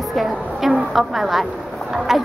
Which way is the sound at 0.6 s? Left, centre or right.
Centre.